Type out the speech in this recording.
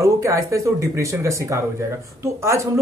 और वो क्या आहिस्ता आहिस्ता वो डिप्रेशन का शिकार हो जाएगा। तो आज हम लोग